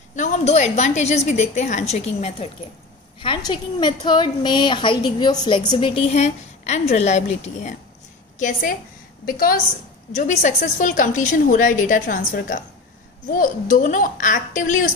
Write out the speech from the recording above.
Now हम दो advantages भी देखते हैं हैंडशेकिंग मेथड के। हैंडशेकिंग मेथड में high degree of flexibility है एंड रिलायबिलिटी है। कैसे? Because जो भी सक्सेसफुल कंप्लीशन हो रहा है डेटा ट्रांसफ़र का, वो दोनों एक्टिवली उस